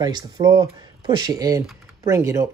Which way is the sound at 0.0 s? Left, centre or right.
Centre.